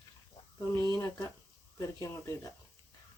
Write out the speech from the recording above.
അപ്പോൾ മീനൊക്കെ പെറുക്കി അങ്ങോട്ട് ഇടാം.